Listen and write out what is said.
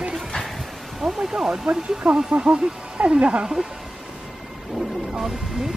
Oh my god, where did you come from? Hello. Oh, this.